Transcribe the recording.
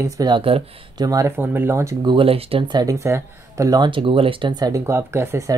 पे जाकर जो हमारे फ़ोन में launch Google assistant settings है, तो launch Google assistant setting को आप कैसे सेट।